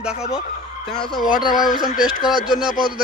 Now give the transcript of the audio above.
দেখাবো। Water vibration test করার জন্য আপাতত।